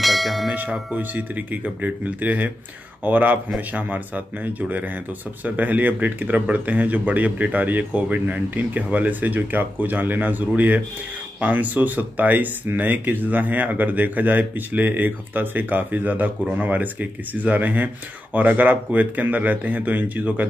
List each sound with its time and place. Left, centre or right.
0.0 s bell: centre
0.6 s speech: right